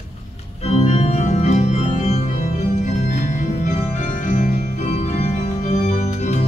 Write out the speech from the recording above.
(no speech)